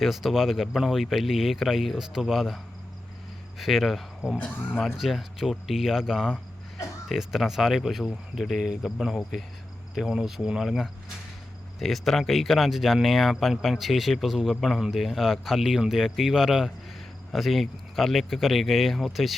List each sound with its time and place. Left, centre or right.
0.0 s speech: centre
3.6 s speech: centre
4.4 s speech: left
4.8 s speech: centre
9.0 s cricket: centre
10.2 s speech: centre
10.5 s cricket: centre
11.8 s speech: centre